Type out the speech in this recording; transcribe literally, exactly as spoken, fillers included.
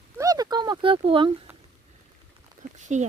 แม่แต่ก็มะเขือพวง ผักเสีย